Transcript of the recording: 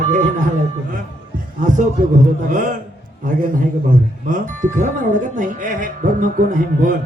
अगे नालायक. असा उपयोग होत होता का? अगे नाही का भाऊ? मग? तू खरं मला ओळखत नाही. ए, हे. बघ मग कोण आहे मी. कोण?